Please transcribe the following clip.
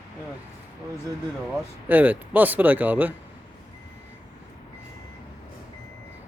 Evet. O özelliği de var. Evet. Bas bırak abi.